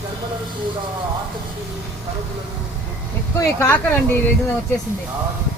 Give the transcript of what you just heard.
ఎక్కువ ఈ కాకరండి ఇది వచ్చేసింది.